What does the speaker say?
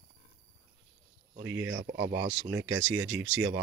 और ये आप आवाज़ सुने, कैसी अजीब सी आवाज़।